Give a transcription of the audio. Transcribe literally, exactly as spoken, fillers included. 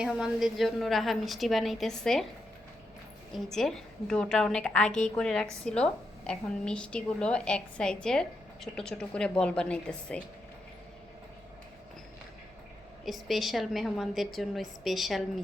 মেহমানদের জন্য রাহা মিষ্টি বানাইতেছে। এই যে ডোটা অনেক আগেই করে রাখছিল, এখন মিষ্টিগুলো এক সাইজের ছোট ছোট করে বল বানাইতেছে। স্পেশাল মেহমানদের জন্য স্পেশাল।